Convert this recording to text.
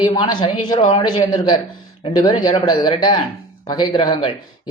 சனீஸ்வர பகவானோட சேர்ந்திருக்கார். ரெண்டு பேரும் சேரப்படாது, கரெக்டா? பகை கிரகங்கள்.